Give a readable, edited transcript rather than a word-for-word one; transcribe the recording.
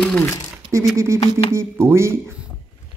Pip, pip, pip, pip, pip, pip. Ui.